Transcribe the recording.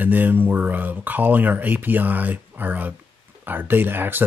And then we're calling our API, our data access.